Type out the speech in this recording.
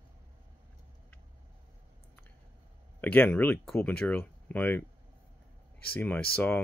Again, really cool material. You see my saw